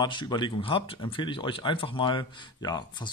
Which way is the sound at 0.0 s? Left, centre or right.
Centre.